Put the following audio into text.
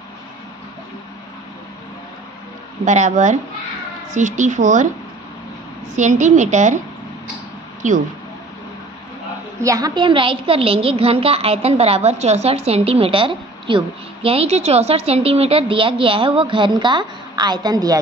बराबर 64 centimetre cube. यहाँ पे हम राइट कर लेंगे घन का आयतन बराबर 64 सेंटीमीटर क्यूब, यानी जो 64 सेंटीमीटर दिया गया है वो घन का आयतन दिया।